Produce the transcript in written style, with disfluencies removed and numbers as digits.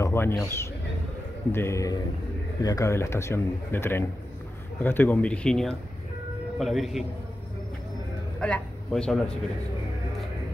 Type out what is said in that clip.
Los baños de acá de la estación de tren. Acá estoy con Virginia. Hola, Virgi. Hola. Podés hablar si querés.